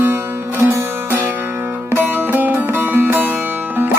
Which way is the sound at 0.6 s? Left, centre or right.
Right.